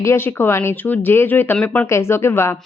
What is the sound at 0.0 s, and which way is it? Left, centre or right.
Speech, left.